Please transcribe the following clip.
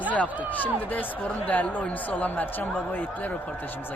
Yaptık. Şimdi de sporun değerli oyuncusu olan Mertcan Babayiğit'le röportajımıza